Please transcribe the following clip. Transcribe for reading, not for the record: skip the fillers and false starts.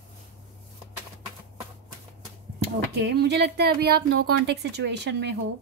Okay, मुझे लगता है अभी आप no contact situation में हो।